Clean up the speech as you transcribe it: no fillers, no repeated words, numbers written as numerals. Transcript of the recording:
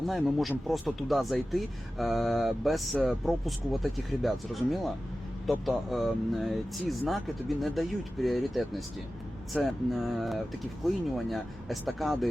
І ми можемо просто туди зайти без пропуску вот этих ребят, зрозуміло? Тобто ці знаки тобі не дають пріоритетності. Це такі вклинювання, естакади.